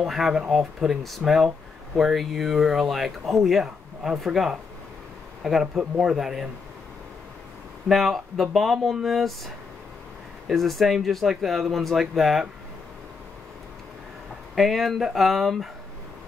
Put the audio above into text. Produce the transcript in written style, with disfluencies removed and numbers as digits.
Have an off-putting smell where you are like, oh yeah, I forgot, I got to put more of that in. Now, the bomb on this is the same just like the other ones like that. And